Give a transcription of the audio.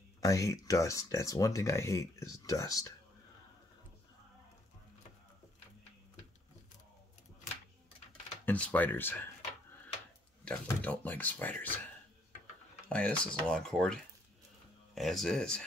I hate dust. That's one thing I hate is dust. And spiders. Definitely don't like spiders. Oh yeah, this is a long cord. As is.